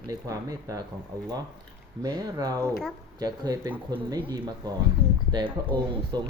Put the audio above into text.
ในความเมตตาของอัลลอฮ์แม้เราจะเคยเป็นคนไม่ดีมาก่อน แต่พระองค์ทรง